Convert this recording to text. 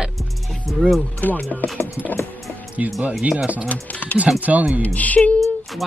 For real, come on now. He's black. He got something. I'm telling you. Shing.